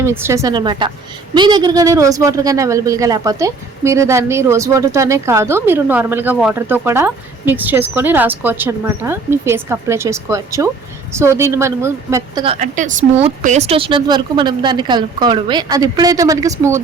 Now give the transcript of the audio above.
Mix చేశాను అనమాట. మీ దగ్గర కానీ రోజ్ వాటర్ కానీ అవైలబుల్గా లేకపోతే మీరు దాన్ని రోజ్ వాటర్తోనే కాదు, మీరు నార్మల్గా వాటర్తో కూడా మిక్స్ చేసుకొని రాసుకోవచ్చు అనమాట. మీ ఫేస్కి అప్లై చేసుకోవచ్చు. సో దీన్ని మనము మెత్తగా అంటే స్మూత్ పేస్ట్ వచ్చినంత వరకు మనం దాన్ని కలుపుకోవడమే. అది ఎప్పుడైతే మనకి స్మూత్